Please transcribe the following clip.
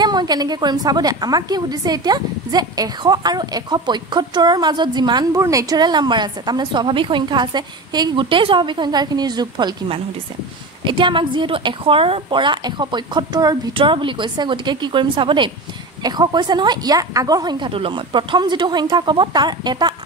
মই কেনেকৈ কৰিম চাব দেই। আমাক কি সুধিছে এতিয়া যে 100 আৰু 175ৰ মাজত যিমানবোৰ নেচাৰেল নাম্বাৰ আছে, তাৰমানে স্বাভাৱিক সংখ্যা আছে, সেই গোটেই স্বাভাৱিক সংখ্যাখিনিৰ যোগফল কিমান সুধিছে। এতিয়া আমাক যিহেতু 100ৰ পৰা 175ৰ ভিতৰৰ বুলি কৈছে, গতিকে কি কৰিম চাব দেই। 100 কৈছে নহয়, ইয়াৰ আগৰ সংখ্যাটো ল'ম মই। প্ৰথম যিটো সংখ্যা ক'ব তাৰ এটা।